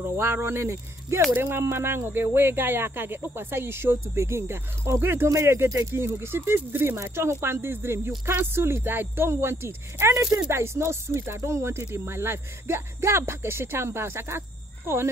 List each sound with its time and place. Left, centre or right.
0.0 s speech: right